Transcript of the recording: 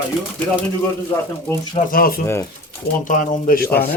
Biraz önce gördün zaten komşular sağ olsun. Evet. 10 tane 15 tane.